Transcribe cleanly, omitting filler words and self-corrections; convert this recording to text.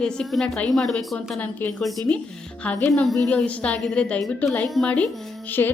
ರೆಸಿಪಿನ ಟ್ರೈ ಮಾಡಬೇಕು ಅಂತ ನಾನು ಕೇಳ್ಕೊಳ್ತೀನಿ. ಹಾಗೆ ನಮ್ಮ ವಿಡಿಯೋ ಇಷ್ಟ ಆಗಿದ್ರೆ ದಯವಿಟ್ಟು ಲೈಕ್ ಮಾಡಿ, ಶೇರ್.